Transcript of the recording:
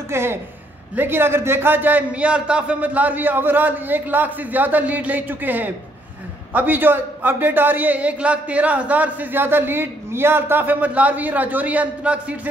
चुके हैं। लेकिन अगर देखा जाए मियां अल्ताफ अहमद लारवी ओवरऑल 1 लाख से ज़्यादा लीड ले चुके हैं। अभी जो अपडेट आ रही है 1,13,000 से ज़्यादा लीड मियां अल्ताफ अहमद लारवी राजौरी अनंतनाग सीट से।